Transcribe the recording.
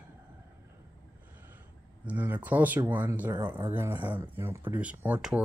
And then the closer ones are going to have, you know, produce more torque.